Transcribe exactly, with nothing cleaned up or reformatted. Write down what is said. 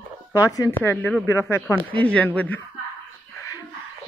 Got into a little bit of a confusion with.